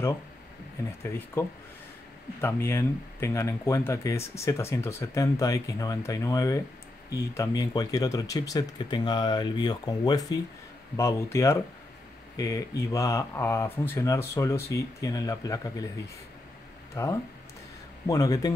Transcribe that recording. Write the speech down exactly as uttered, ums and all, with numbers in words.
En este disco. También tengan en cuenta que es Z ciento setenta, X noventa y nueve y también cualquier otro chipset que tenga el BIOS con U E F I va a bootear eh, y va a funcionar solo si tienen la placa que les dije. ¿Está? Bueno, que tengan